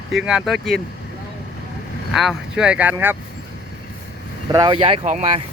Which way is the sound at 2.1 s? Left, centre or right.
Centre.